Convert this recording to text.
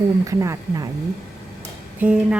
ภูมิขนาดไหน เทน้